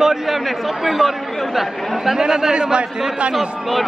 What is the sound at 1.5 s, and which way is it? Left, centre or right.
Speech, centre.